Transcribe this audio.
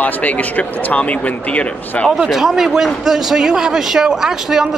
Las Vegas Strip, the Tommy Wynn Theater. So, oh, the Tommy Wynn Theater. So you have a show actually on the